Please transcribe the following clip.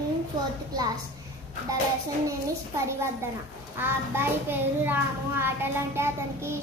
In fourth class. The lesson name is పరివర్ధన. ఆ అబ్బాయి పేరు రాము. ఆటలంటే అతనికి.